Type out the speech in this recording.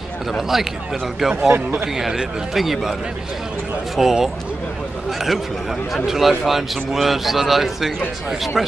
But if I like it, then I'll go on looking at it and thinking about it for, hopefully, until I find some words that I think express.